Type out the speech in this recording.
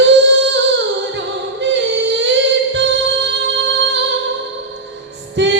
Romita.